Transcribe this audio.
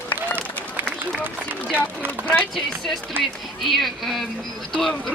Дуже вам всім дякую, браття і сестри, і хто.